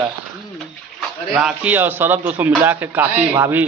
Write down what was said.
राखी और सरफ दोस्तों मिला के काफ़ी भाभी।